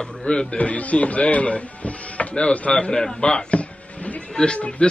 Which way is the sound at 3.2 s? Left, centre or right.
Left.